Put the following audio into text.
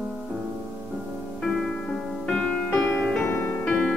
(no speech)